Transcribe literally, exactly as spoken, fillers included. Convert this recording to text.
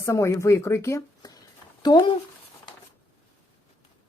Самої викройки. Тому.